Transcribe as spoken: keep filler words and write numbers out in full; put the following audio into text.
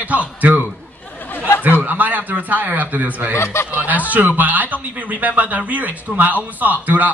Dude. Dude, I might have to retire after this right here. Oh, that's true, but I don't even remember the lyrics to my own song. Dude, I